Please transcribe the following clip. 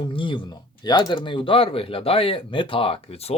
Сумнівно. Ядерний удар виглядає не так, від слова.